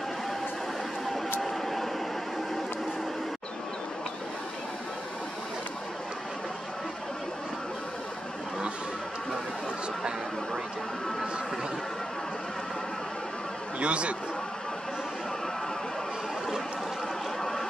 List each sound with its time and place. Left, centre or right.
1.4 s vehicle: centre
13.7 s a sound: right
17.4 s boat: centre